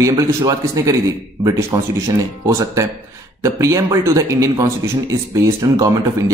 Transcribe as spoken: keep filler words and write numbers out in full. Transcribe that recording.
Preamble की शुरुआत किसने करी थी? ब्रिटिश कॉन्स्टिट्यूशन ने, हो सकता है। The preamble to the Indian Constitution is based on Government of India.